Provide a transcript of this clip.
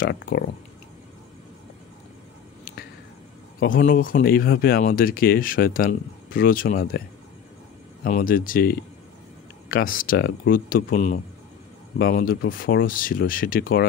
Start করো। কখনো কখনো এইভাবে আমাদেরকে শয়তান প্ররোচনা দেয়, আমাদের যে কাজটা গুরুত্বপূর্ণ বা আমাদের উপর ফরজ ছিল সেটি করার।